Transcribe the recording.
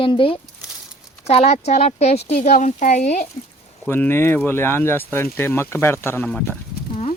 అండి, చాలా చాలా టేస్టీగా ఉంటాయి. కొన్ని వాళ్ళు ఏం చేస్తారంటే మక్క పెడతారన్నమాట.